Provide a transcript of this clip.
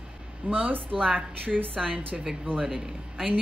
Most lack true scientific validity.